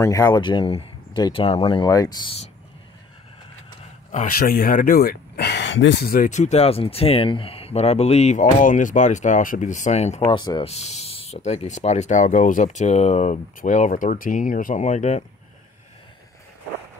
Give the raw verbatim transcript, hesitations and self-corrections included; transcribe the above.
Halogen daytime running lights. I'll show you how to do it. This is a two thousand ten, but I believe all in this body style should be the same process. I think its body style goes up to twelve or thirteen or something like that.